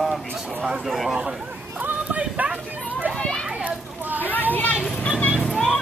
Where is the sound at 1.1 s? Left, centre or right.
Centre.